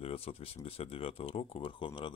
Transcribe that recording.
1989 року Верховна Рада.